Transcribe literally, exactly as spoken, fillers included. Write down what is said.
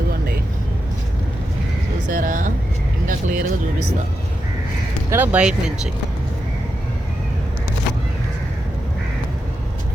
ఇదిగోండి, చూసారా? ఇంకా క్లియర్గా చూపిస్తా. ఇక్కడ బయట నుంచి.